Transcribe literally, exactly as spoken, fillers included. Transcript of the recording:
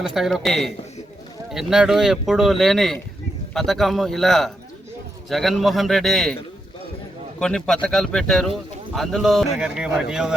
స్థాయిలో ఎన్నడూ ఎప్పుడు లేని పథకము ఇలా జగన్మోహన్ రెడ్డి కొన్ని పథకాలు పెట్టారు. అందులో గారికి, మన D O.